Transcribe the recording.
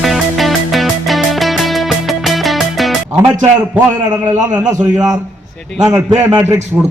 அமைச்சர் போகிற இடங்கள் எல்லாம் என்ன சொல்கிறார்? நாங்கள் பே மேட்ரிக்ஸ்.